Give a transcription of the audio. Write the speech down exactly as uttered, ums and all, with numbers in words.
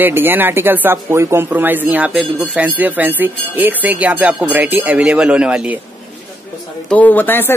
Design articles आप कोई compromise नहीं यहाँ पे, बिल्कुल फैंसी है फैंसी, एक से एक यहाँ पे आपको वैरायटी अवेलेबल होने वाली है। तो बताएं सर।